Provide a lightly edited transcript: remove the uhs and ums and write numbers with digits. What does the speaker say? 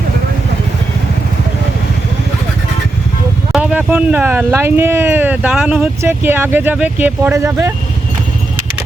সব এখন লাইনে দাঁড়ানো হচ্ছে, কে আগে যাবে কে পরে যাবে।